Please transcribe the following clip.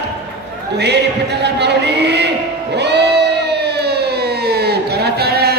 दुहेरी पटाला माऊली. हो, करा टाळ्या.